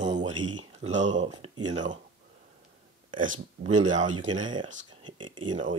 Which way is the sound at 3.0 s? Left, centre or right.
Right.